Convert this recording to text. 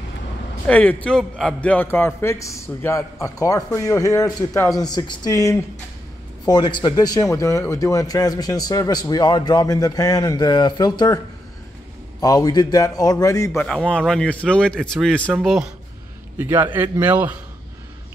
Hey YouTube, Abdel Car Fix. We got a car for you here, 2016 Ford Expedition. We're doing transmission service. We are dropping the pan and the filter. We did that already, but I want to run you through it. It's really simple. You got 8 mil.